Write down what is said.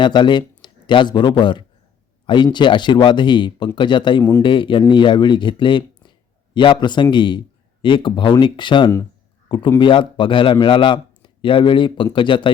आले. त्याचबरोबर आईंचे आशीर्वादही पंकजाताई मुंडे यांनी यावेळी घेतले. या प्रसंगी एक भावनिक क्षण कुटुंबियात बघायला मिळाला. यावेळी पंकजाताई.